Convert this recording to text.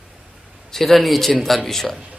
সেটা নিয়ে চিন্তার বিষয়।